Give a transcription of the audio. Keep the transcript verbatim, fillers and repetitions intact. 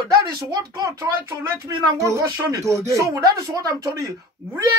That is what God tried to let me know and what To- God showed me. Today. So that is what I'm telling you. Where